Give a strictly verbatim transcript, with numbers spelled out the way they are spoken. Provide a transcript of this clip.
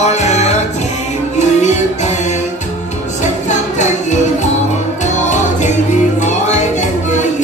兩情願定，心心真意何過情如海。